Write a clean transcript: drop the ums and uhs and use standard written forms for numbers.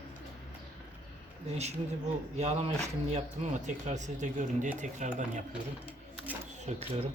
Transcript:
Ben şimdi bu yağlama işlemini yaptım ama tekrar siz de görün diye tekrardan yapıyorum. Söküyorum.